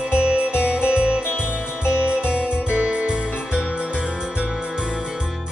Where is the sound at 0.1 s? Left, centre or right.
Right.